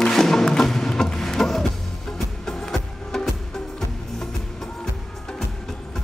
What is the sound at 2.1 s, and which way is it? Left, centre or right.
Music, centre.